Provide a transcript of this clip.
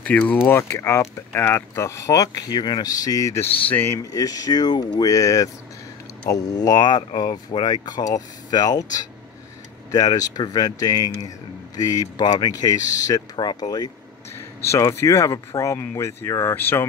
If you look up at the hook, you're going to see the same issue with a lot of what I call felt that is preventing the bobbin case sit properly. So if you have a problem with your sewing